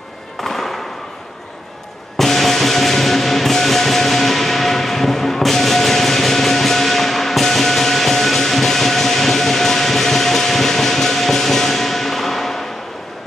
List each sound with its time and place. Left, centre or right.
0.4 s music: centre
2.1 s music: centre